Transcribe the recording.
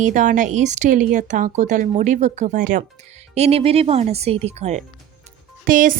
மீதான இஸ்ரேலிய தாக்குதல் முடிவுக்கு வரும். இனி விரிவான செய்திகள். தேசிய